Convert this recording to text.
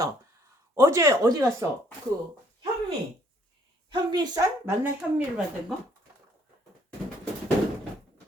어제 어디 갔어? 그 현미쌀? 맞나? 현미로 만든 거?